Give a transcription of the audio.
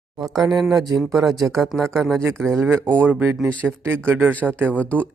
વાંકાનેરના જીનપરા જકાતનાકા નજીક railway ઓવરબ્રિજની safety girder સાથે વધુ.